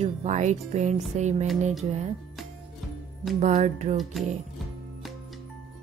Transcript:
White paint से ही मैंने जो है बर्ड ड्रॉ किए।